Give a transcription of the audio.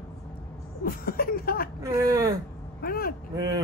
Why not? Why not?